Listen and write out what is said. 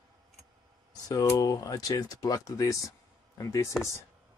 So I changed the plug to this, and this is